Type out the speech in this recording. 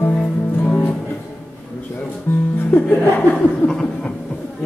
Wish that works.